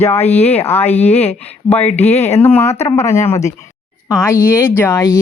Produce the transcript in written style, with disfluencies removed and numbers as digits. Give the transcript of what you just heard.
ജായിയേ, ആയിയേ, ബൈഠിയേ എന്ന് മാത്രം പറഞ്ഞാൽ മതി. ആയിയേ, ജായിയേ.